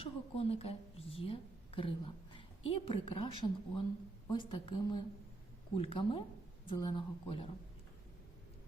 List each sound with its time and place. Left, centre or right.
0.0 s a woman's voice: left